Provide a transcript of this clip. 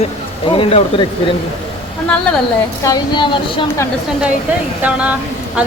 എങ്ങനെയുണ്ട് അവിടുത്തെ ഒരു എക്സ്പീരിയൻസ്? നല്ലതല്ലേ? കഴിഞ്ഞ വർഷം കണ്ടസ്റ്റന്റ് ആയിട്ട് ഇത്തവണ.